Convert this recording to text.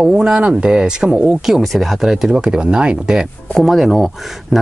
オーナーなんで、しかも大きいお店で働いてるわけではないので、ここまでの